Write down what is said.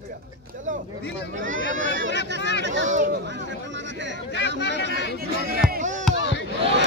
चलो।